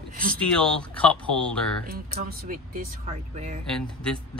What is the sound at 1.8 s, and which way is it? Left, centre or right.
Speech, right.